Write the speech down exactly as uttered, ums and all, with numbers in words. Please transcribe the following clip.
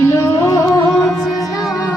લોચના.